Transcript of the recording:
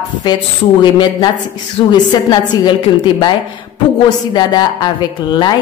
Fèt sou remèd, sou resèt natirèl ke m te bay pou gwosi dada avèk lay.